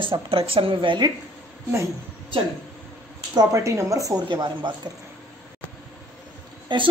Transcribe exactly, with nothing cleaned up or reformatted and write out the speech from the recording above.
Subtraction में valid नहीं। चलिए property number four के बारे में बात करते हैं।